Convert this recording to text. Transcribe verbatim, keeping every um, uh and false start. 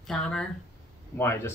Donner. Why? Just